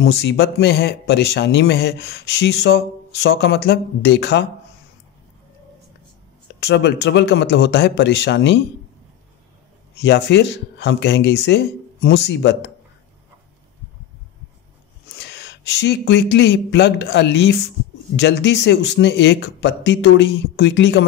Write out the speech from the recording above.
मुसीबत में है, परेशानी में है। She saw, saw का मतलब देखा, ट्रबल, ट्रबल का मतलब होता है परेशानी या फिर हम कहेंगे इसे मुसीबत। She quickly plucked a leaf, जल्दी से उसने एक पत्ती तोड़ी। क्विकली का